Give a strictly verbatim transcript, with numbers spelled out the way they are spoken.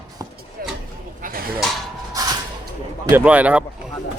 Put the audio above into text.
เรียบร้อยแล้วครับ